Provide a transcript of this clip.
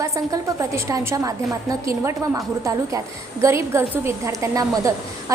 संकल्प प्रतिष्ठानच्या माध्यमातून किनवट व माहूर तालुक्यात गरीब गरजू विद्यार्थ्यांना मदत.